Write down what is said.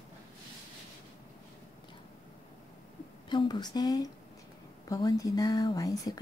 평붓에 버건디나 와인 색깔.